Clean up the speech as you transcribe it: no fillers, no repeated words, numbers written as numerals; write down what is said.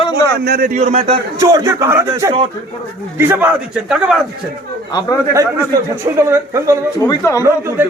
Narrate your matter. চোরদের পাহারা দিচ্ছেন? কিসে পাহারা দিচ্ছেন? কাকে পাহারা দিচ্ছেন? আপনারা যে এই পুলিশ তো ছবি তোলো, ছবি তোলো। ছবি তো আমরাও তুলতে।